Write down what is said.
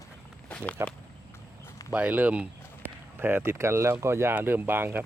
นี่ครับ ใบเริ่ม แผ่ติดกันแล้วก็หญ้าเริ่มบางครับ